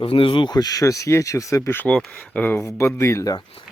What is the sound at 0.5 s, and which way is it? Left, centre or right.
Speech, left.